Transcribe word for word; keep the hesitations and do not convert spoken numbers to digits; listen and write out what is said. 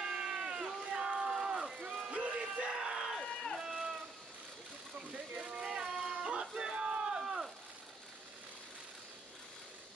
유니트! 허수연!